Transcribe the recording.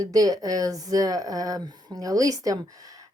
З листям.